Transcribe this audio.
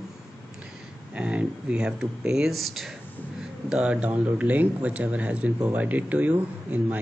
And we have to paste the download link whichever has been provided to you. In my